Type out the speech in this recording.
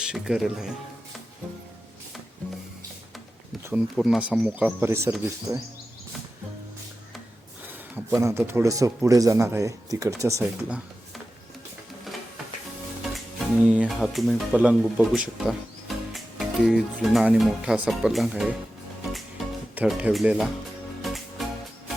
करेल आहे. इथून पूर्ण असा मोकळा परिसर दिसतोय. आपण आता थोडंसं पुढे जाणार आहे तिकडच्या साईडला. आणि हा तुम्ही पलंग बघू शकता, ते जुना आणि मोठा असा पलंग आहे इथं ठेवलेला.